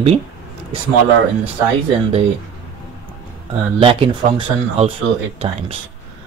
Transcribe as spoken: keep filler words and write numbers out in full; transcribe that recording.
Be smaller in size and they uh, lack in function also at times.